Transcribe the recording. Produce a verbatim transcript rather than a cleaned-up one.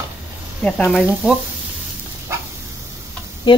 Apertar mais um pouco.